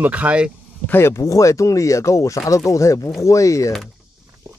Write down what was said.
么开，它也不坏，动力也够，啥都够，它也不坏呀。